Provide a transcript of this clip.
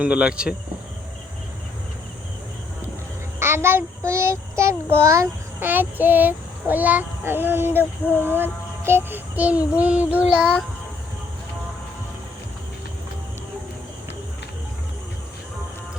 সুন্দর লাগছে। আবার পুলিশের ঘর আছে, ওলা আনন্দ ঘুমোচ্ছে তিন বন্ধুরা।